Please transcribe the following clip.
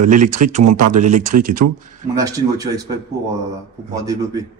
L'électrique, tout le monde parle de l'électrique et tout. On a acheté une voiture exprès pour pouvoir développer.